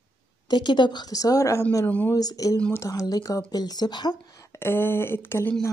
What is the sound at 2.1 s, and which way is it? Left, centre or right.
A woman's voice, left.